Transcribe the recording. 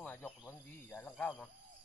มายกล้วนดีอย่าลังข้าวนะ